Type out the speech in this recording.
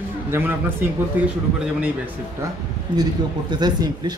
যেমন আপনার সিম্পল থেকে শুরু করে, যেমন এই ব্রেসলেটটা যদি কেউ করতে চায় সিম্পলি।